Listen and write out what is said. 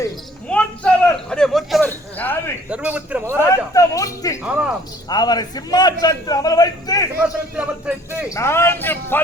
மூத்தவர். அடே மூத்தவர். யாரு? தர்மபுத்திர மகாராஜா. மூர்த்தி. ஆமாம். அவரை சிம்மாசனத்தில் அமர வைத்து சிம்மாசனத்தில் அமர்த்தி வைத்து 4.